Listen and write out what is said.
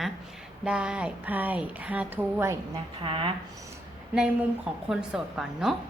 ได้ไพ่5ถ้วยนะคะ ในมุมของคนโสดก่อนเนาะ